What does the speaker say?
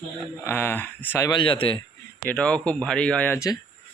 হ্যাঁ, সাইবাল জাতে, এটাও খুব ভারী গায়ে আছে।